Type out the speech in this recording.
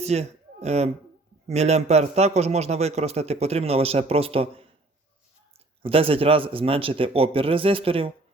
мА також можна використати, потрібно лише просто в 10 разів зменшити опір резисторів.